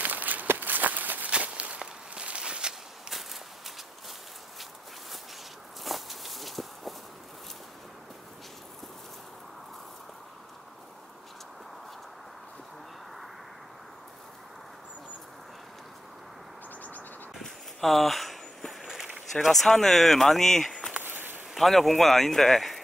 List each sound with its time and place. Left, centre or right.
0.0 s walk: right
1.4 s walk: right
3.1 s walk: centre
5.9 s walk: centre
17.4 s a sound: centre
19.4 s speech: centre
21.0 s a sound: right
21.5 s speech: centre